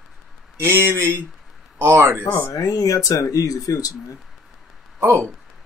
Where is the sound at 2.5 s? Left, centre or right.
Left.